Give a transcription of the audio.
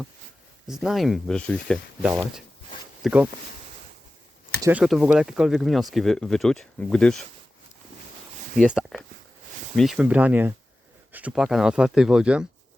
Zna im rzeczywiście dawać. Tylko ciężko to w ogóle jakiekolwiek wnioski wyczuć, gdyż jest tak. Mieliśmy branie szczupaka na otwartej wodzie.